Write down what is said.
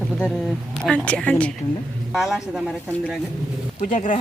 ಪುದರ್. ಅಂಚೆ, ಅಂಚೆ. ಪಾಲಾಶದ ಮರ ಚಂದ್ರಗ್ ಕುಜಗ್ರಹ.